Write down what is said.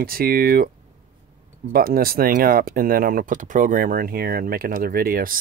To button this thing up, and then I'm going to put the programmer in here and make another video.